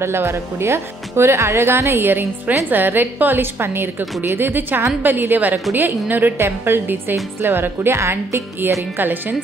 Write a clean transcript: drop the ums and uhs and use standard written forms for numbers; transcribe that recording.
வரக்கூடிய ஒரு அழகான earrings friends, red polish பண்ணி இருக்கக்கூடியது. இது சாந்த்பலியிலே வரக்கூடிய இன்னொரு டெம்பிள் டிசைன்ஸ்ல வரக்கூடிய antique earring collections.